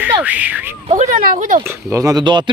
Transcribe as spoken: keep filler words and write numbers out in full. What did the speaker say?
ওগুলো না, ওগুলো। দশ না দশ।